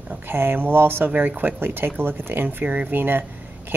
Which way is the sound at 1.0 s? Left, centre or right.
Right.